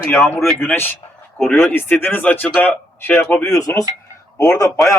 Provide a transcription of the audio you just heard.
Yağmur ve güneş koruyor. İstediğiniz açıda şey yapabiliyorsunuz. Bu arada bayağı